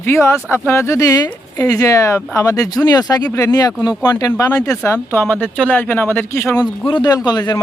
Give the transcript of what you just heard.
Viewers, আপনারা যদি এই যে আমাদের জুনিয়র সাকিবরে নিয়ে কোনো কন্টেন্ট বানাইতে চান, তো আমাদের চলে আসবেন আমাদের কিশোরগঞ্জ গুরুদয়াল কলেজের।